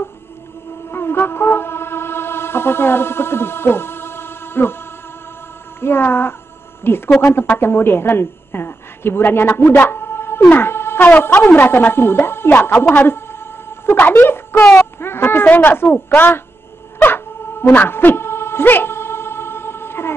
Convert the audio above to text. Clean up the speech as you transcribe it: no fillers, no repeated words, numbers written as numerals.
Enggak kok. Apa saya harus ikut ke disko? Loh, ya... Disko kan tempat yang modern. Nah, hiburannya anak muda. Nah, kalau kamu merasa masih muda, ya kamu harus suka disko. Tapi saya nggak suka. Ah, munafik. Sih.